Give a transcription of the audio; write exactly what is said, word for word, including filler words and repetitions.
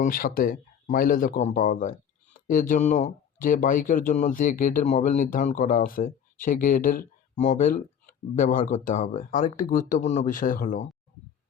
সাথে মাইলেজও কম পাওয়া যায়। এর জন্য যে বাইকের জন্য যে গ্রেডের মবিল নির্ধারণ করা আছে, সেই গ্রেডের মবিল ব্যবহার করতে হবে। আরেকটি গুরুত্বপূর্ণ বিষয় হলো।